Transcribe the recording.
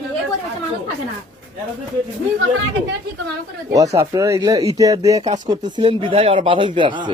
এই পরিবেশে মানুষ থাকে না। 2 বছর আগে থেকে ঠিক করবো, আমার করে। ও আচ্ছা, আপনারা এগুলা ইটা দিয়ে কাজ করতেছিলেন বিধায় আর বাধা দিতে আসছে।